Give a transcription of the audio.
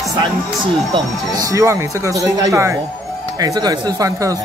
3次冻结，希望你这个这个应该有。哎，这个也是算特殊。